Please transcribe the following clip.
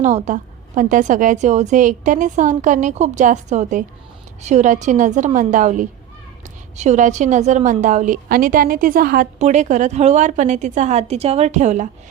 नव्हता, पण त्या सगळ्याचे ओझे एकट्याने सहन करणे खूप जास्त होते. शिवराजची नजर मंदावली आणि त्याने तिचा हात पुढे करत हळुवारपणे तिचा हात तिच्यावर ठेवला.